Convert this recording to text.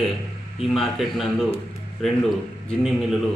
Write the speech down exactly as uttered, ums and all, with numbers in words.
ఈ మార్కెట్ నందు రెండు జిన్నింగ్ మిల్లులు.